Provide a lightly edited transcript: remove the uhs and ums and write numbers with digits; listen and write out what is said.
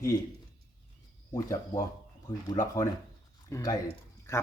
ที่ฮู้จักบ่ อำเภอพิบูลรักษ์เขาเนี่ย ใกล้ๆ เนี่ย ครับ